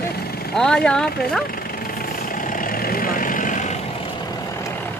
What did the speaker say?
हाँ यहाँ पे ना।